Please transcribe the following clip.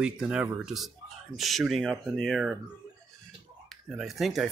Leak than ever, just shooting up in the air. And I think I